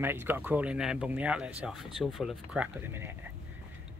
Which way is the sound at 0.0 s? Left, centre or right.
Centre.